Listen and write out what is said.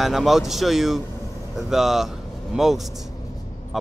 And I'm about to show you the most.